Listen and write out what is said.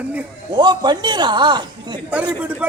ஓ, பன்னீரா? பன்னீர்.